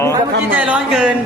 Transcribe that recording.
เมื่อกี้ใจร้อนเกิน